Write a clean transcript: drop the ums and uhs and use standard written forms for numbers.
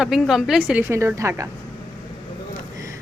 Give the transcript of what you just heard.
Shopping complex, Elephant Road, Dhaka.